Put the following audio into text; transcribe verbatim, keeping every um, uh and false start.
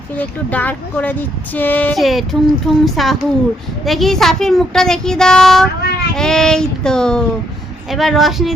ফির একটু ডার্ক করে দিচ্ছে। ঠুং ঠুং সাহুর। দেখি সাফির মুখটা দেখিয়ে দাও। এই তো, এবার রশনি।